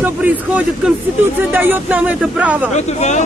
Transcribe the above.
Что происходит? Конституция дает нам это право.